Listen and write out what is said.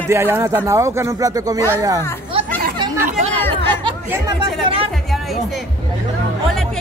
Tía Yana está andaba buscando un plato de comida allá. ¿Quién más va a llorar? Hola, tía.